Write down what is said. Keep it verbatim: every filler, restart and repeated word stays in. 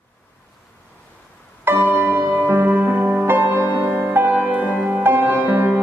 (no speech)